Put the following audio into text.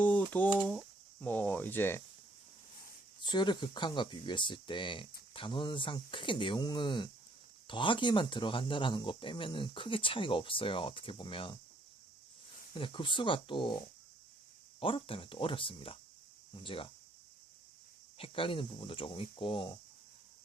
도 뭐 이제 수열의 극한과 비교했을 때 단원상 크게 내용은 더하기만 들어간다라는 거 빼면은 크게 차이가 없어요. 어떻게 보면. 근데 급수가 또 어렵다면 또 어렵습니다. 문제가 헷갈리는 부분도 조금 있고.